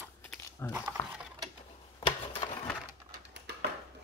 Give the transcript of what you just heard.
Also.